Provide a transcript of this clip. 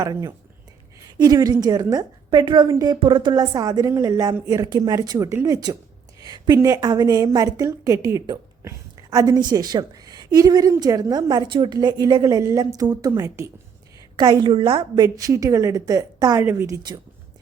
പറഞ്ഞു. ഇരുവരും ചേർന്ന് പെഡ്രോവിന്റെ പുറത്തുള്ള സാധനങ്ങളെല്ലാം ഇറക്കി മരച്ചുവട്ടിൽ വെച്ചു. പിന്നെ അവനെ മരത്തിൽ കെട്ടിയിട്ടു. അതിനുശേഷം ഇരുവരും ചേർന്ന് മരച്ചുവട്ടിലെ ഇലകളെല്ലാം തൂത്തുമാറ്റി. കയ്യിലുള്ള ബെഡ്ഷീറ്റുകളെടുത്ത് താഴെ വിരിച്ചു.